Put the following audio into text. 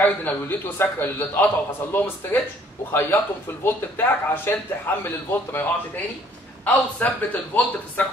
Cardinal وال uterosacral اللي اتقطعوا وحصل لهم stretch وخيطهم في ال vault بتاعك عشان تحمل ال vault ما يقعش تاني، أو تثبت ال vault في ال sacro.